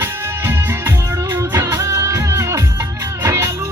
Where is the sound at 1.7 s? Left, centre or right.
Right.